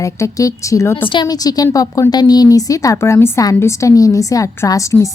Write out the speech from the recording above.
একটা কেক ছিল। তো আমি চিকেন পপকর্নটা নিয়ে নিছি, তারপর আমি স্যান্ডউইচটা নিয়ে নিছি। আর ট্রাস্ট মি,